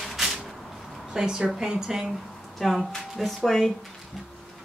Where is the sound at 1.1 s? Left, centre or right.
Centre.